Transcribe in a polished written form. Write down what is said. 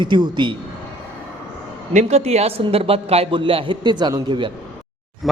स्थिती होती. नेमकं ते या संदर्भात काय बोलले आहेत ते जाणून घेऊयात.